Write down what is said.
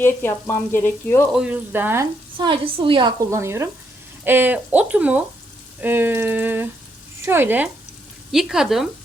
Diyet yapmam gerekiyor. O yüzden sadece sıvı yağ kullanıyorum. Otumu şöyle yıkadım.